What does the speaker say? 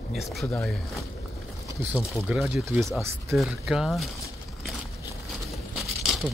Nie sprzedaję. Tu są pogradzie, tu jest asterka. To w